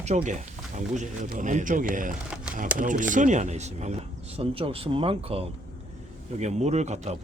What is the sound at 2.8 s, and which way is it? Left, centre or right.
Speech, right.